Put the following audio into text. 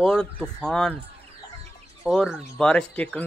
और तूफान और बारिश के।